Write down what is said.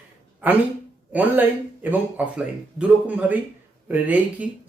আমি অনলাইন এবং offline দুরকমভাবেই reiki